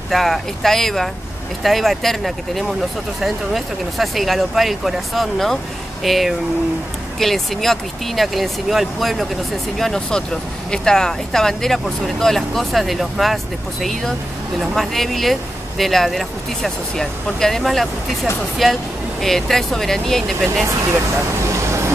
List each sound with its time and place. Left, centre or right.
0.1 s speech: centre
20.6 s speech: right